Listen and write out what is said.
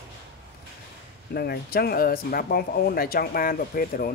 ហ្នឹងហើយអញ្ចឹងសម្រាប់បងប្អូនដែលចង់បានប្រភេទ drone។